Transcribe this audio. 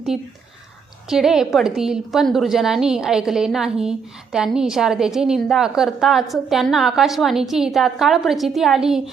किडे पडतील. पण दुर्जनांनी ऐकले नाही. त्यांनी शारदेची निंदा करताच त्यांना आकाशवाणीची तात्काळ प्रचिती आली.